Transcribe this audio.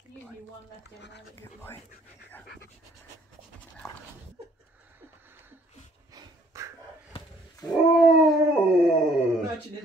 Usually one left in there. Good boy. Imagine.